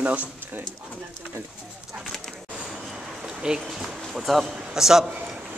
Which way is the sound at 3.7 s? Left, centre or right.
Centre.